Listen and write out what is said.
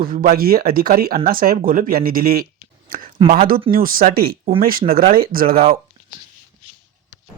उपविभागीय अधिकारी अण्णासाहेब घोलप यांनी दिली. महादूत न्यूजसाठी उमेश नगराळे, जळगाव.